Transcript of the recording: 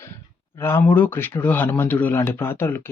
రాముడు, కృష్ణుడు, హనుమంతుడు లాంటి పాత్రలు.